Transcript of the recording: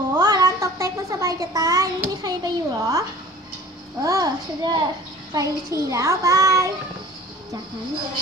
ร้านตอกแตกมันสบายจะตายไม่มีใครไปอยู่หรอ เออฉันจะไปฉี่แล้วบาย จากนั้น